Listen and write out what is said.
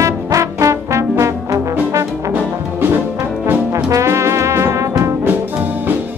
(no speech)